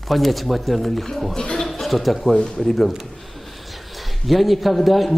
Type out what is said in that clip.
Понять мать, наверное, легко, что такое ребенку. Я никогда